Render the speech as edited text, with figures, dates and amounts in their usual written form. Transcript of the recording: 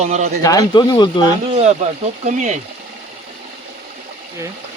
काय तो मी बोलतोय. तांदूळ टोप कमी आहे.